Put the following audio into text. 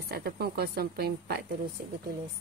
Ataupun 0.4 terus cikgu tulis.